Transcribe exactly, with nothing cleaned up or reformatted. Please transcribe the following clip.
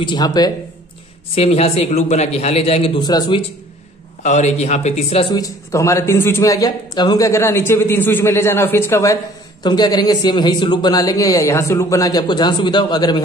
यहाँ पे सेम यहाँ से एक लूप बना के यहाँ ले जाएंगे दूसरा स्विच, और एक यहाँ पे तीसरा स्विच। तो हमारा तीन स्विच में आ गया। अब हम क्या करना है, नीचे भी तीन स्विच में ले जाना फेज का वायर। तो हम क्या करेंगे, सेम यहीं से लूप बना लेंगे या यहाँ से लूप बना के आपको जहां सुविधा हो। अगर हम